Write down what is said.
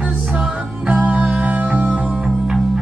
The sundown.